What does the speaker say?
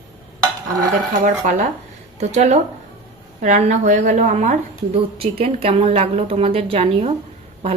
আমাদের খাবার পালা। তো চলো, রান্না হয়ে গেল আমার দুধ চিকেন। কেমন লাগলো তোমাদের জানিও। ভালো।